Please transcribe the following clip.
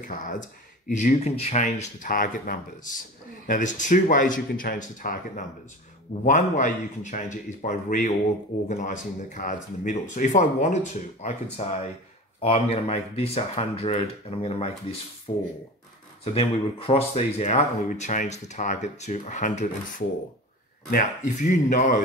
Cards is you can change the target numbers. Now, there's two ways you can change the target numbers. One way you can change it is by reorganizing the cards in the middle. So if I wanted to, I could say, I'm going to make this 100 and I'm going to make this 4. So then we would cross these out and we would change the target to 104. Now, if you know